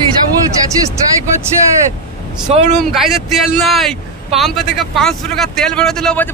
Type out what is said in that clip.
Rijabul chassis try করছে, showroom গাড়িতে তেল নাই, পাম্পে থেকে 500 টাকা তেল ভরে দিল, বলছে।